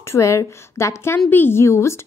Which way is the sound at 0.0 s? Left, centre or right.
Left.